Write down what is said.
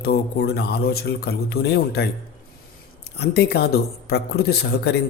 కూడిన ఆలోచనలు కలుగుతూనే ఉంటాయి. అంతేకాదు, ప్రకృతి.